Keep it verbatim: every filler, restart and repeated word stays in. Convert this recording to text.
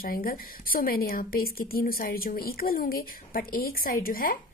Triangle. सो मैंने यहाँ पे इसके तीनों साइड जो है इक्वल होंगे, बट एक साइड जो है।